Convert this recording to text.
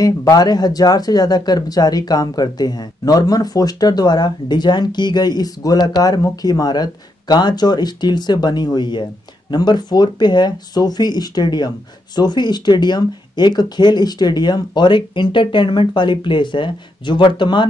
12,000 से ज़्यादा कर्मचारी काम करते हैं। नॉर्मन फोस्टर द्वारा डिजाइन की गई इस गोलाकार मुख्य इमारत कांच और स्टील से बनी हुई है। नंबर 4 पे है सोफी स्टेडियम। सोफी स्टेडियम एक खेल स्टेडियम और एक इंटरटेनमेंट वाली प्लेस है जो वर्तमान।